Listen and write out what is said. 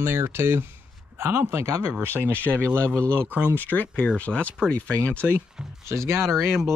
There too. I don't think I've ever seen a Chevy LUV with a little chrome strip here, so that's pretty fancy. She's got her emblem.